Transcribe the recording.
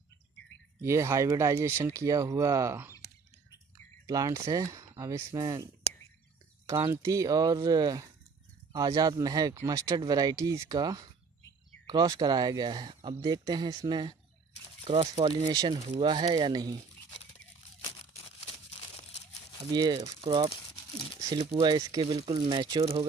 ये हाइब्रिडाइजेशन किया हुआ प्लांट्स है। अब इसमें कांति और आज़ाद महक मस्टर्ड वैरायटीज़ का क्रॉस कराया गया है। अब देखते हैं इसमें क्रॉस पॉलिनेशन हुआ है या नहीं। अब ये क्रॉप स्लिप हुआ, इसके बिल्कुल मैच्योर हो।